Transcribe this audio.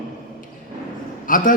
आता.